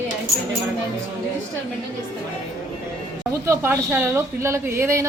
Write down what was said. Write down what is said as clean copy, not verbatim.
Register maintain చేస్తారు. ప్రభుత్వ పాఠశాలలో పిల్లలకు ఏదైనా.